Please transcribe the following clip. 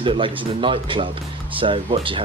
Look like it's in a nightclub. So what do you have?